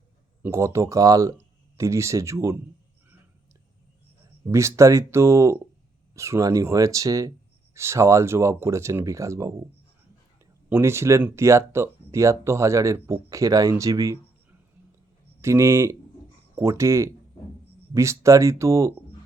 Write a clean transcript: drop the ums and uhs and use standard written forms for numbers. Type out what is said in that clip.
গতকাল 30শে জুন বিস্তারিত শুনানি হয়েছে, সওয়াল জবাব করেছেন বিকাশবাবু। উনি ছিলেন 73,000-এর পক্ষের আইনজীবী। তিনি কোর্টে বিস্তারিত।